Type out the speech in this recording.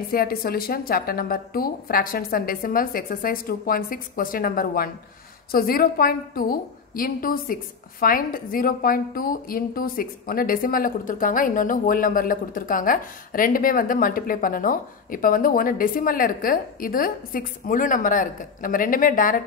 NCERT solution, chapter number 2, fractions and decimals, exercise 2.6, question number 1. So 0.2 into 6, find 0.2 into 6. ஒன்று டெசிமலில் கொடுத்துருக்காங்க, இன்னொன்று whole நம்பரில் கொடுத்துருக்காங்க. ரெண்டுமே வந்து மல்டிப்ளை பண்ணணும். இப்போ வந்து ஒன்று டெசிமலில் இருக்குது, இது 6 முழு நம்பராக இருக்குது. நம்ம ரெண்டுமே டைரக்டாக